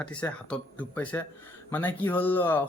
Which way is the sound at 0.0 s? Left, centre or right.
Centre.